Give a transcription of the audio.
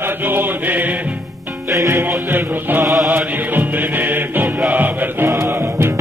Tenemos el rosario, tenemos la verdad.